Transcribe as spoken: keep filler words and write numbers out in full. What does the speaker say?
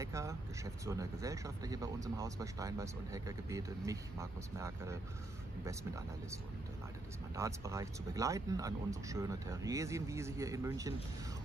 Hecker, geschäftsführender Gesellschafter hier bei uns im Haus bei Steinbeis und Hecker, gebeten, mich, Markus Merkel, Investmentanalyst und Leiter des Mandatsbereichs, zu begleiten an unsere schöne Theresienwiese hier in München.